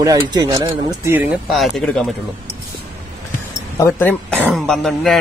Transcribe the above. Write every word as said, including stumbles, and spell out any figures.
കൂടി അഴിച്ചു കഴിഞ്ഞാൽ നമുക്ക് സ്റ്റീറിങ് താഴത്തേക്ക് എടുക്കാൻ പറ്റുള്ളൂ. അപ്പോൾ ഇത്രയും പന്ത്രണ്ടിന്.